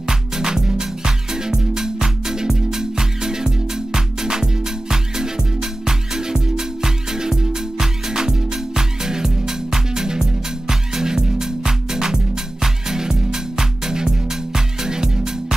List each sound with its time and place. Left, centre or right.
0.0 s music: centre